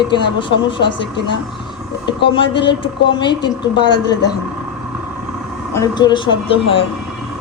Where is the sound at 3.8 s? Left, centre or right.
Left.